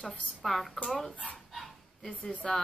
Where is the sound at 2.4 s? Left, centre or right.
Centre.